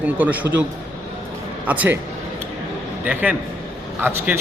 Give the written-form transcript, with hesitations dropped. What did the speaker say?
কোনো সুযোগ আছে? দেখেন, আজকের।